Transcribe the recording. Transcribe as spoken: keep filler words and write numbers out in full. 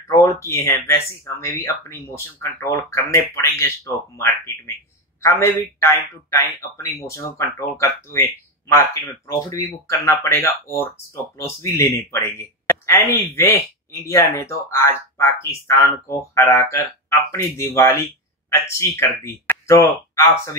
Control किए हैं, वैसे हमें भी अपनी इमोशन कंट्रोल करने पड़ेंगे स्टॉक मार्केट में। हमें भी time to time अपनी इमोशन को कंट्रोल करते हुए मार्केट में प्रॉफिट भी बुक करना पड़ेगा और स्टॉप लॉस भी लेने पड़ेंगे। एनीवे, इंडिया ने तो आज पाकिस्तान को हराकर अपनी दिवाली अच्छी कर दी। तो आप सभी।